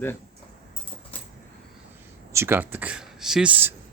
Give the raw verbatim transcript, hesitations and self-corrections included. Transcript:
Çıkarttık. Siz